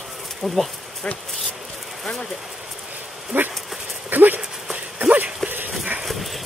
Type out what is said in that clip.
On the ball. Run. Run with it. Come on. Come on. Come on.